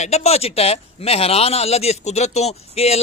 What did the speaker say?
ڈبہ چٹا ہے۔ میں حیران ہاں اللہ دی اس قدرت توں کہ۔